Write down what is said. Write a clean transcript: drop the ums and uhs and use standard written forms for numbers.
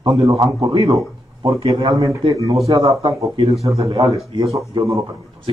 Donde los han corrido, porque realmente no se adaptan o quieren ser desleales, y eso yo no lo permito.